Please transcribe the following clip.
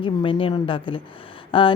ഉമ്മ തന്നെയാണ് ഉണ്ടാക്കൽ.